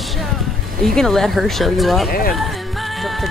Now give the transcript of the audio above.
Are you gonna let her show you up?